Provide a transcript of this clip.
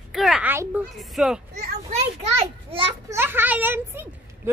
Subscribe. So, Okay, guys, let's play hide and seek.